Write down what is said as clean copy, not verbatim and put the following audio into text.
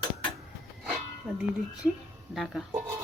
দিয়ে দিচ্ছি ঢাকা।